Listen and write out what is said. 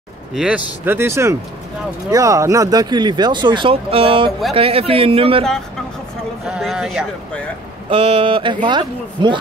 Yes, dat is hem. Ja, nou dank jullie wel. Sowieso. Kan je even je nummer... Aangevallen van deze shirt, hè? Echt waar? Mocht